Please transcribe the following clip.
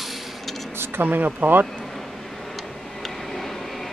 It's coming apart.